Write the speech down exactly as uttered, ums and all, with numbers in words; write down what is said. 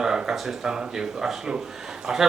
কাছে থানা যেহেতু আসলো, আসার।